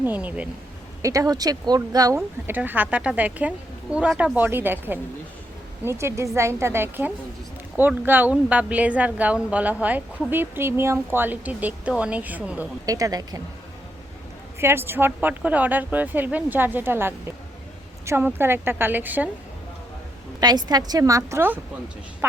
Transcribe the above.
নিয়ে নেবেন। এটা হচ্ছে কোট গাউন, এটার হাতাটা দেখেন, পুরাটা বডি দেখেন, নিচের ডিজাইনটা দেখেন। কোট গাউন বা ব্লেজার গাউন বলা হয়, খুবই প্রিমিয়াম কোয়ালিটি, দেখতেও অনেক সুন্দর। এটা দেখেন ফিয়ার্স, ঝটপট করে অর্ডার করে ফেলবেন যার যেটা লাগবে। চমৎকার একটা কালেকশন, প্রাইস থাকছে মাত্র 550।